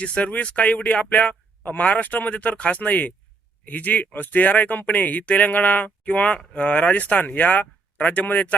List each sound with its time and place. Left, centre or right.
0.0 s speech: left
1.3 s a sound: left
1.8 s speech: left